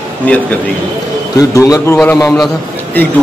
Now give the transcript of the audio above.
नियत कर दी गई। तो ये डोंगरपुर वाला मामला था? एक।